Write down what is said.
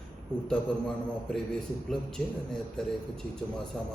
પૂરતા પ્રમાણમાં પ્રેવેશ ઉપલબ્ધ છે અને અત્યારે પછી ચોમાસામાં.